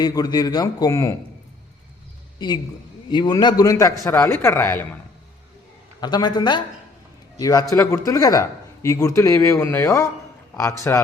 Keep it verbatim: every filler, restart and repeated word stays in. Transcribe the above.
గుడి దీర్ఘం కొమ్ము. ఈ ఇవి ఉన్న గుణింత అక్షరాలు ఇక్కడ రాయాలి మనం. అర్థమవుతుందా? ఇవి అచ్చుల గుర్తులు కదా. ఈ గుర్తులు ఏవేవి ఉన్నాయో ఆ అక్షరాలు.